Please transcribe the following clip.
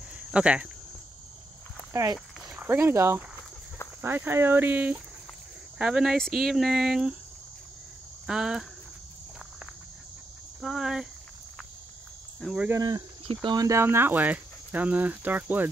Okay. All right, we're gonna go. Bye, coyote. Have a nice evening. Bye. And we're gonna keep going down that way, down the dark woods.